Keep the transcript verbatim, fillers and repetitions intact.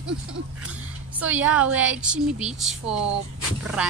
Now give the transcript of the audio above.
So yeah, we're at Chimi Beach for brunch.